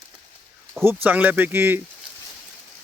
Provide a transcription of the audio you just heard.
खूप चांगल्यापैकी.